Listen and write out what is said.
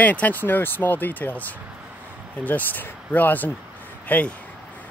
Paying attention to those small details and just realizing, hey,